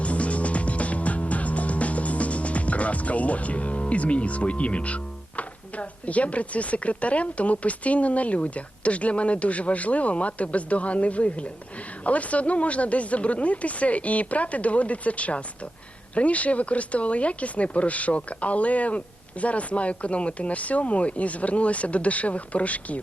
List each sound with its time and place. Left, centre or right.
0.0 s music: left
5.4 s speech: left